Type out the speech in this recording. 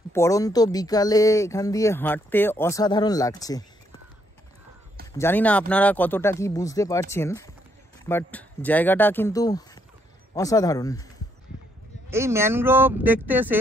পড়ন্ত বিকালে এখান দিয়ে হাঁটতে অসাধারণ লাগছে। জানি না আপনারা কতটা কি বুঝতে পারছেন, বাট জায়গাটা কিন্তু অসাধারণ। এই ম্যানগ্রোভ দেখতে এসে